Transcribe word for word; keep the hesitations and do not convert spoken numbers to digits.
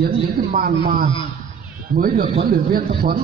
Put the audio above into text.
Những cái màn mà mới được huấn luyện viên tập huấn.